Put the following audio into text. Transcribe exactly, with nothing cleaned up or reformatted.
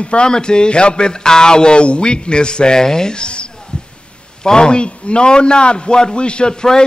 Infirmities. Helpeth our weaknesses. For we know not what we should pray.